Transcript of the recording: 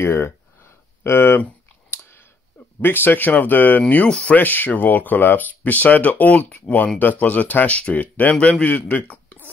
Here, big section of the new fresh wall collapsed beside the old one that was attached to it. Then when we